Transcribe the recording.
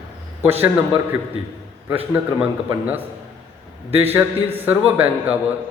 Question number 50, प्रश्न क्रमांक 50. देशातील सर्व बँकावर.